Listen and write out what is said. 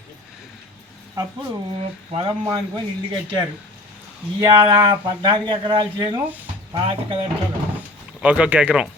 అప్పుడు పొలం మానుకొని ఇల్లు కట్టారు. ఇవాళ 14 ఎకరాల చేను 25 లక్షలు. ఒక్కొక్క ఎకరం.